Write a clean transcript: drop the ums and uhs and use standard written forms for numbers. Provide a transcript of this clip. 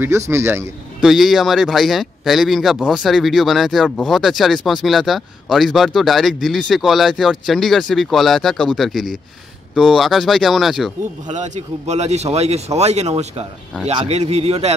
Videos मिल जाएंगे। तो यही हमारे भाई हैं, पहले भी इनका बहुत सारे वीडियो बनाए थे और बहुत अच्छा रिस्पांस मिला था। और इस बार तो डायरेक्ट दिल्ली से कॉल आए थे और चंडीगढ़ से भी कॉल आया था कबूतर के लिए। তো আকাশ ভাই কেমন আছো? খুব ভালো আছি, খুব ভালো আছি। সবাইকে সবাইকে নমস্কার। এই আগের ভিডিওটা।